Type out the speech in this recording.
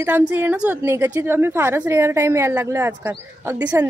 आमचं येणंच होत नाही गच्चीत. आम्ही फारच रेअर टाईम यायला लागलो आजकाल. अगदी.